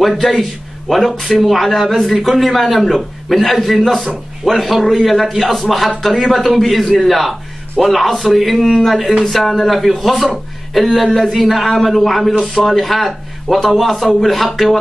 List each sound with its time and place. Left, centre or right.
0.3 s a man's voice: centre